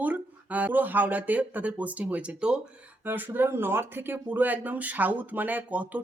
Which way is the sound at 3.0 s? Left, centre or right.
Right.